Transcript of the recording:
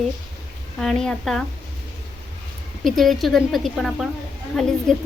आणि आता पितळेचे गणपती पण आपण खालीच घेतले.